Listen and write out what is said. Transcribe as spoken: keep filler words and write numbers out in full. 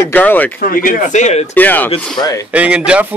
Garlic. You can see it. It's Yeah. a good spray. And you can definitely.